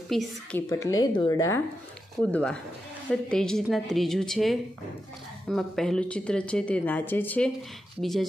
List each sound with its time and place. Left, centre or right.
0.1 s a woman's voice: centre